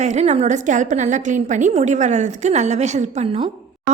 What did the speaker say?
நம்மளோட ஸ்கேல்ப்பை நல்லா க்ளீன் பண்ணி முடி வளர்கிறதுக்கு நல்லாவே ஹெல்ப் பண்ணும்.